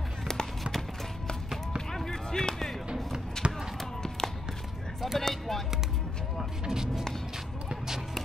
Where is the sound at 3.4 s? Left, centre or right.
Left.